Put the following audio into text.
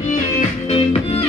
(no speech)